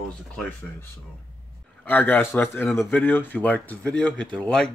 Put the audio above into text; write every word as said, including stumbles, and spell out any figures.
Was the Clayface. So, all right, guys. So that's the end of the video. If you liked the video, hit the like.